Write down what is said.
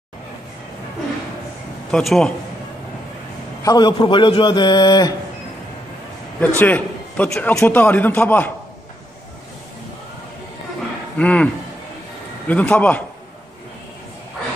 더 줘. 하고 옆으로 벌려줘야 돼. 그렇지. 더 쭉 줬다가 리듬 타봐. 리듬 타봐.